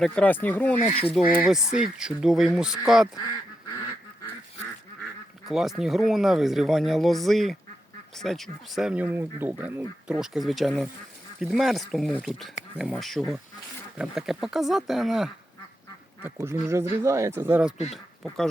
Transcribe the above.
Прекрасні грона, чудово висить, чудовий мускат. Класні грона, визрівання лози. Все в ньому добре. Ну, трошки, звичайно, підмерз, тому тут нема з чого прям таке показати. Також він вже зрізається. Зараз тут покажу.